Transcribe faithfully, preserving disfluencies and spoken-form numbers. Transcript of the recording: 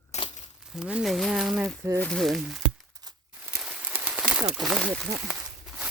ให้มันได้ย่างนะเธอเดิน เขาเจ้าก็บ่เฮ็ดเนาะ